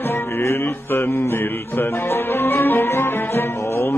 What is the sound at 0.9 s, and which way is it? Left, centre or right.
Music, left.